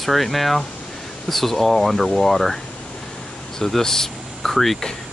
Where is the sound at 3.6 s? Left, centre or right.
Centre.